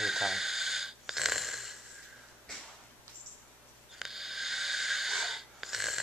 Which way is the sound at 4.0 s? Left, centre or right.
Centre.